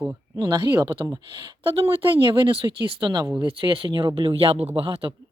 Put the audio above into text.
Ну, нагріла потім. Та думаю, та ні, винесу тісто на вулицю. Я сьогодні роблю яблук багато.